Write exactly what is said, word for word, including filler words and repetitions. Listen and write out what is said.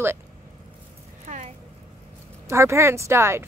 Hi. Her parents died.